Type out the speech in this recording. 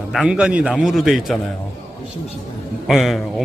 난간이 나무로 돼 있잖아요. 예.